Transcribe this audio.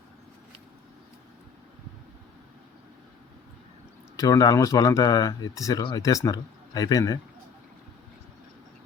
చూడండి, ఆల్మోస్ట్ వాళ్ళంతా ఎత్తేస్తున్నారు, అయిపోయింది.